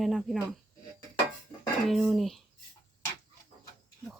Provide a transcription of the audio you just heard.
เลยเนาะพี่น้อง เมนูนี้ บ่